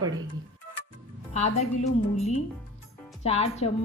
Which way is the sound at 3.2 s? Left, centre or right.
Centre.